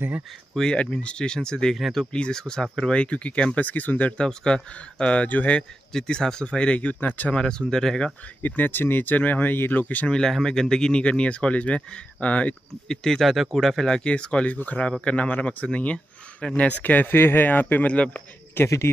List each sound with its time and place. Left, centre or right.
0.7 s speech: left
4.2 s speech: centre; by 5.6 s left
5.6 s speech: centre; by 7.3 s left
7.3 s speech: centre
8.4 s speech: left
10.0 s speech: centre
12.8 s speech: centre
13.9 s speech: left
16.8 s speech: left
17.9 s speech: left
18.6 s speech: left